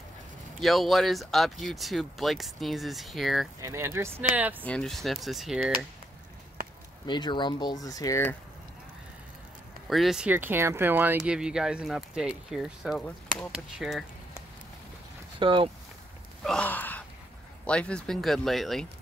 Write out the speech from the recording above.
Yo, what is up, YouTube? Blake Sneeze is here. And Andrew Sniffs. Andrew Sniffs is here. Major Rumbles is here. We're just here camping. Want to give you guys an update here. So let's pull up a chair. So, life has been good lately.